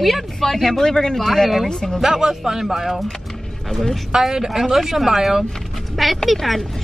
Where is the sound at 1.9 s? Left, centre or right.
Centre.